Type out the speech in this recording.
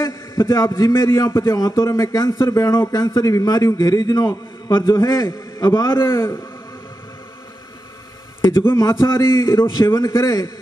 पछे आप जीमे रिया, पछे आंतों में कैंसर बेणो, कैंसर री बीमारी हूँ घेरीजणो। और जो है अबार ये जो कोई मांसाहारी रो सेवन करे।